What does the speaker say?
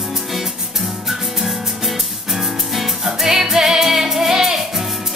Oh, baby.